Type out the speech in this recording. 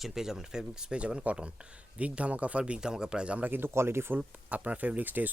পেয়ে যাবেন, ফেব্রিক্স পেয়ে যাবেন কটন। বিগ ধামাকা অফার, বিগ ধামাকা প্রাইস। আমরা কিন্তু কোয়ালিটি ফুল আপনার ফেব্রিক্সটা।